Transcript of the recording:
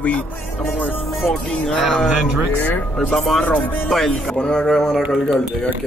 Estamos con el fucking Adam Hendricks. Hoy vamos a romper. Pone la cámara a cargar, llega aquí.